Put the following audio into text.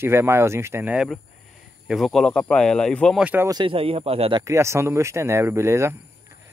Tiver maiorzinho os tenebros, eu vou colocar pra ela. E vou mostrar vocês aí, rapaziada, a criação dos meus tenebros, beleza?